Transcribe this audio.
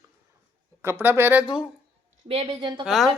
કપડાં પહેરે તું? બે બે જણ તો. હા.